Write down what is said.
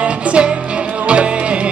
Take it away.